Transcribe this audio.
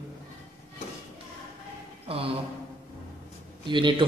You need to